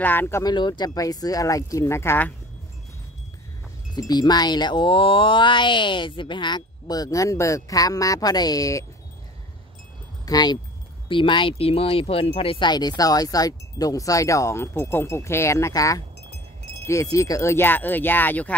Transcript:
ร้านก็ไม่รู้จะไปซื้ออะไรกินนะคะ สิปีใหม่แล้ว โอ้ย สิไปหาเบิกเงินเบิกคำมาพอได้ให้ปีใหม่ปีเมยเพิ่น พอได้ใส่ได้ซอย ซอยดงซอยดอง ผูกคงผูกแขนนะคะ เจซีก็เออยาเออยาอยู่ค่ะ